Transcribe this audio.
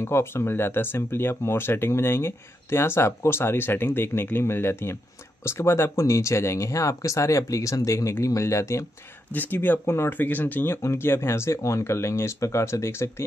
का ऑप्शन मिल जाता है। सिंपली आप मोर सेटिंग में जाएंगे तो यहाँ से आपको सारी सेटिंग देखने के लिए मिल जाती है। उसके बाद आपको नीचे आ जाएंगे, यहाँ आपके सारे एप्लीकेशन देखने के लिए मिल जाती हैं। जिसकी भी आपको नोटिफिकेशन चाहिए उनकी आप यहाँ से ऑन कर लेंगे, इस प्रकार से देख सकती हैं।